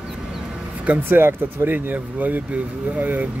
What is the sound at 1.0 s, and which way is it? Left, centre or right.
Speech, right.